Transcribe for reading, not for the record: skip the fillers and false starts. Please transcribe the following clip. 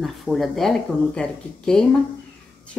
Na folha dela, que eu não quero que queima. Deixa